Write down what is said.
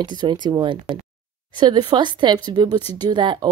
2021. So the first step to be able to do that